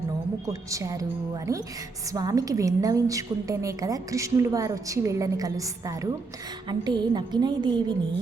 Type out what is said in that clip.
నోముకొచ్చారు అని స్వామికి విన్నవించుకుంటేనే కదా కృష్ణులు వారు వచ్చి వీళ్ళని కలుస్తారు. అంటే నప్పిన్నై దేవిని